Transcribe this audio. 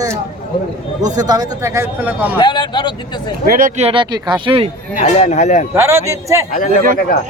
বলছে তো আমি তো টাকা উঠবে না কম। ধরো দিতেছে। এটা কি খাসি? হালেন হালেন। ধরো দিচ্ছে। হালেন টাকা।